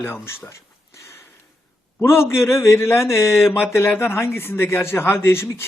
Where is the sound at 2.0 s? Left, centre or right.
Left.